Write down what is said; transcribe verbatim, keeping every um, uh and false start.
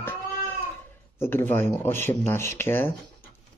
Wygrywają osiemnaście.